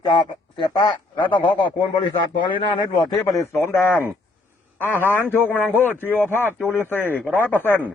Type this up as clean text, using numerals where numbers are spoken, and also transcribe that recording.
จากเสียแปะและต้องขอขอบคุณบริษัทพอลิน่าเน็ตเวิร์กที่ผลิตโสมแดง อาหารชูกำลังพืชชีวภาพจุลินทรีย์100%